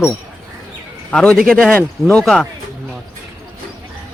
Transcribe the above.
আর ওইদিকে দেখেন নৌকা।